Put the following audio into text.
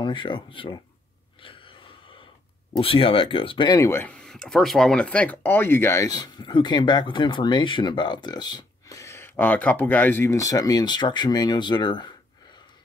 On the show. So we'll see how that goes. But anyway, first of all, I want to thank all you guys who came back with information about this. A couple guys even sent me instruction manuals that are